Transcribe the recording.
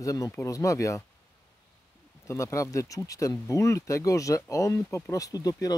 Ze mną porozmawia, to naprawdę czuć ten ból tego, że on po prostu dopiero